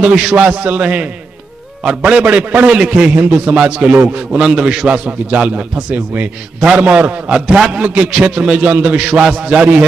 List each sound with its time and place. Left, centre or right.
0.0 s a man's voice: right
7.3 s a man's voice: centre
7.8 s a man's voice: right